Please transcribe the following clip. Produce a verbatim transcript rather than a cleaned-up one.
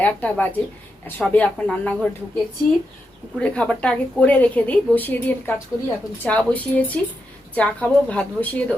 আটটা বাজে, সবে এখন রান্নাঘর ঢুকেছি। কুকুরের খাবারটা আগে করে রেখে দিই, বসিয়ে দিয়ে আমি কাজ করি। এখন চা বসিয়েছি, চা খাবো, ভাত বসিয়ে।